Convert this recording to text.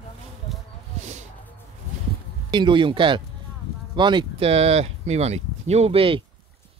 Induljunk el. Van itt, mi van itt? New Bay.